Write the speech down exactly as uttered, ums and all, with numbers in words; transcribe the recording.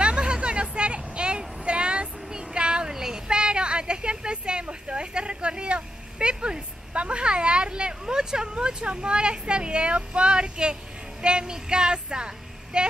Vamos a conocer el Transmicable. Pero antes que empecemos todo este recorrido, peoples, vamos a darle mucho, mucho amor a este video porque de mi casa, de